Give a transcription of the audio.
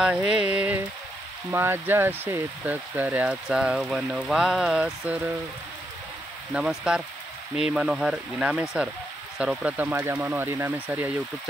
आहे माझ्या शेतकऱ्याचा वनवास र. नमस्कार, मी मनोहर इनामे सर. सर्वप्रथम माझ्या मनोहर इनामे सर या यूट्यूब.